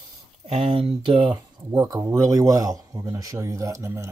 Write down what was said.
and work really well. We're going to show you that in a minute.